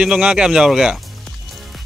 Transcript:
ꯉꯥ ꯀꯌꯥꯝ ꯌꯥꯎꯔꯒꯦ?